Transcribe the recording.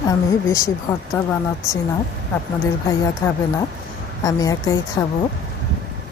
আমি বেশি ভর্তা বানাচ্ছি না, আপনাদের ভাইয়া খাবে না, আমি একাই খাবো।